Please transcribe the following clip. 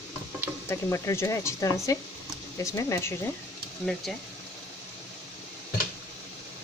ताकि मटर जो है अच्छी तरह से इसमें मैश हो जाए, मिल जाए।